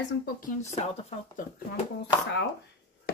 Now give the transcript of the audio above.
Mais um pouquinho de sal tá faltando. Vamos pôr o sal.